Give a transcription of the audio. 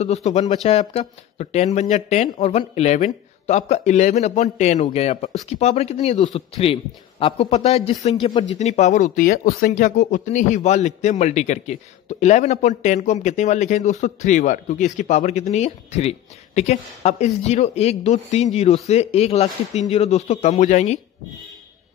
तो दोस्तों 1 बचा है आपका, तो 10 बन जाए 10 और 1 11, तो आपका 11/10 हो गया यहाँ पर। उसकी पावर कितनी है दोस्तों 3। आपको पता है जिस संख्या पर जितनी पावर होती है उस संख्या को उतनी ही बार लिखते हैं मल्टी करके। तो 11/10 को हम कितनी बार लिखेंगे दोस्तों 3 बार, क्योंकि इसकी पावर कितनी है 3। ठीक है, अब इस 0 1 2 3 0 से 1 लाख की 3 जीरो दोस्तों कम हो जाएंगी।